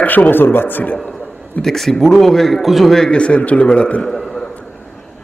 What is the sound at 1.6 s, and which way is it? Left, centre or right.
Speech, centre.